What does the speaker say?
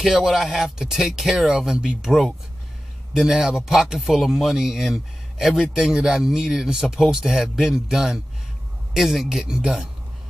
Care what I have to take care of and be broke than to have a pocket full of money and everything that I needed and supposed to have been done isn't getting done.